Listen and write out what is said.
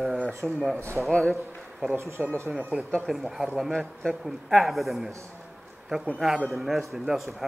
ثم الصغائر. فالرسول صلى الله عليه وسلم يقول: اتق المحرمات تكن أعبد الناس، تكن أعبد الناس لله سبحانه.